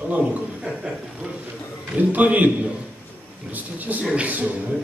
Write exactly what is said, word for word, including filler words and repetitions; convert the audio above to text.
Шановні колеги, відповідно до статті сорок сім.